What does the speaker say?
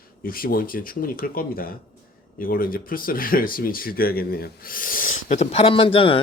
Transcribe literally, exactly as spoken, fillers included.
육십오 인치는 충분히 클 겁니다. 이걸로 이제 플스를 열심히 즐겨야겠네요. 여튼 파란만장한.